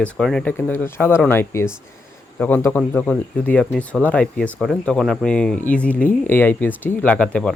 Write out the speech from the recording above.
করেন, এটা কিন্তু একটা সাধারণ আইপিএস। যখন যদি আপনি সোলার আইপিএস করেন তখন আপনি ইজিলি এই আইপিএসটি লাগাতে পারবেন।